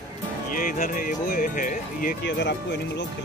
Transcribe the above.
ये इधर है, ये वो है ये कि अगर आपको एनिमल को।